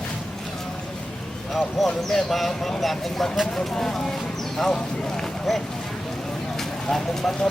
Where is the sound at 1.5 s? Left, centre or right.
Centre.